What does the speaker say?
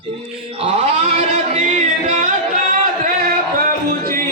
Aarti Dattatray प्रभुची.